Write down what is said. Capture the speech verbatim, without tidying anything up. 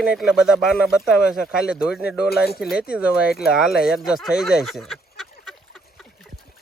એટલે બધા બાના બતાવે છે, ખાલી ધૂળની ડોલ અહીંથી લેતી જવાય એટલે હાલે, એડજસ્ટ થઈ જાય છે.